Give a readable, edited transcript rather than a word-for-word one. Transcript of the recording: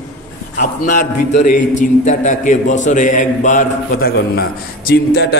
আপনার ভিতরে এই চিন্তাটাকে বছরে একবার, কথা কন না, চিন্তাটা।